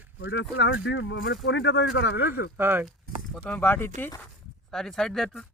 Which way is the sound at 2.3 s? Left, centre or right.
Right.